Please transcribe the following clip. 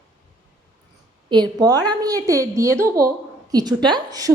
এরপর আমি এতে দিয়ে দেবো কিছুটা।